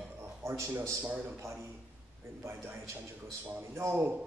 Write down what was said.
Archana Smaranam Padi, written by Dayachandra Goswami. No.